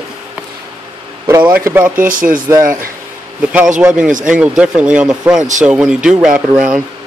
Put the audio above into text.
What I like about this is that the PALS webbing is angled differently on the front, so when you do wrap it around,